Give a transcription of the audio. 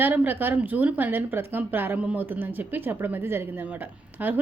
ప్రకారం జూన్ 12 పథకం ప్రారంభమవుతుందని చెప్పి చెప్పడం అయితే జరిగిందనమాట. అర్హులు.